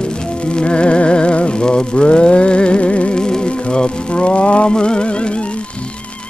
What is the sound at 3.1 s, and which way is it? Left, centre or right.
Music, left.